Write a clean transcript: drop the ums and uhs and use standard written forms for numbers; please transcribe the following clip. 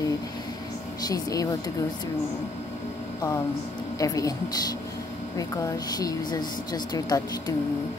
She's able to go through every inch because she uses just her touch to